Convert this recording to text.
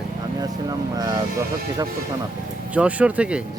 আমি আসছিলাম যশোর কেশবপুর থানা থেকে। যশোর থেকে?